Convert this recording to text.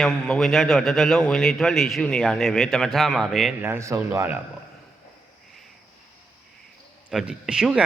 မဝင်တတ်တော့တတလုံးဝင်လေထွက်လေရှုနေရနဲ့ပဲသမထမှာပဲလမ်းဆုံးသွားတာပေါ့။ဒီအရှုခံ။